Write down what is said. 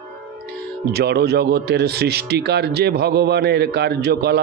জড়জগতের সৃষ্টিকার্যে ভগবানের কার্যকলাপ।